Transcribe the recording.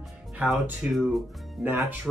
How to naturally.